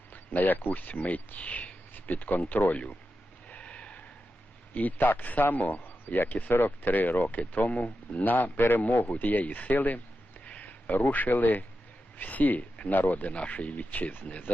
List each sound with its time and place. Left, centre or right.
0.1 s speech: left
3.5 s a sound: left
4.7 s speech: left